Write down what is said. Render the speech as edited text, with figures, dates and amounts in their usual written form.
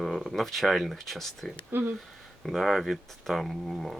навчальних частин, да, від там.